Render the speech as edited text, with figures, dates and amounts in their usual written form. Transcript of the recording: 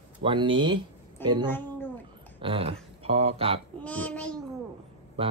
วันนี้เป็น วันหยุด พ่อกับ แม่ไม่อยู่